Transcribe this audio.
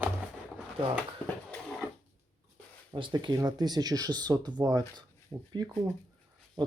Так. Ось такий на 1600 Вт у піку.